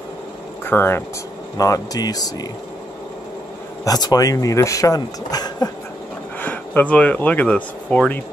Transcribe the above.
current, not DC. That's why you need a shunt. That's why, look at this, 40.